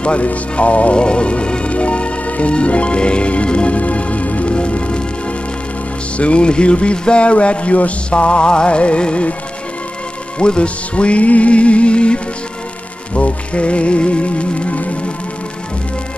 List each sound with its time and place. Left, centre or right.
0.0 s music: left
6.1 s speech: left
10.4 s speech: left
13.1 s music: left